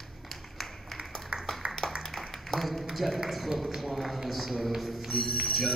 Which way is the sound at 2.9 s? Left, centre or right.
Centre.